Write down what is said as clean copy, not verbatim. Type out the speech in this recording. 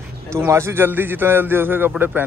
तू माशू जल्दी, जितना जल्दी उसके कपड़े पहन।